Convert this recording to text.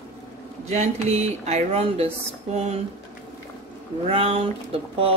Gently, I run the spoon round the pot.